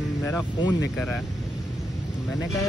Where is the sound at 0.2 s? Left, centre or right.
Centre.